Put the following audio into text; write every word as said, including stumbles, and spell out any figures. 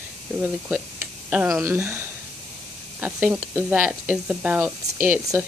Really quick. Um, I think that is about it. So.